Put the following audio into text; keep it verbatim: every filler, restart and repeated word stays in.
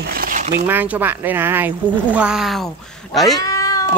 Mình mang cho bạn đây này. Wow. Đấy.